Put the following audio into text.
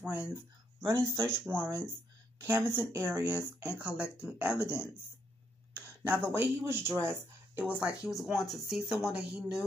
Friends, running search warrants, canvassing areas, and collecting evidence. Now, the way he was dressed, it was like he was going to see someone that he knew.